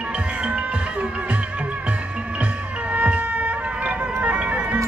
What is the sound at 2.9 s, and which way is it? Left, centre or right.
Music, right.